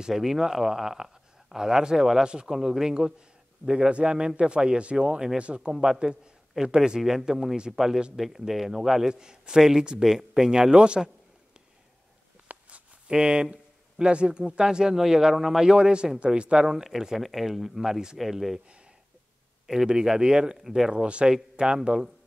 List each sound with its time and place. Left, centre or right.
0.1 s speech: centre
7.0 s speech: centre
12.4 s a sound: right
13.1 s speech: centre
19.6 s speech: centre
20.9 s speech: right